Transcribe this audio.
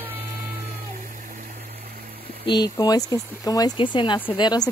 Y como es que ese nacedero se